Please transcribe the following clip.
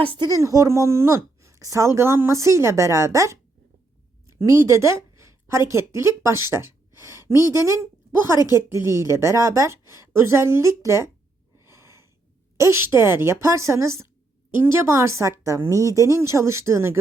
Gastrin hormonunun salgılanmasıyla beraber midede hareketlilik başlar. Midenin bu hareketliliğiyle beraber özellikle eşdeğer yaparsanız ince bağırsakta midenin çalıştığını